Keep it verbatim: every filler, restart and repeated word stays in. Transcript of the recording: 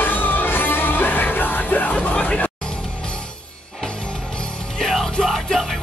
You try to tell me.